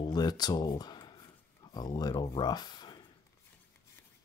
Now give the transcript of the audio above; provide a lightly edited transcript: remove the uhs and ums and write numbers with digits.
Little rough.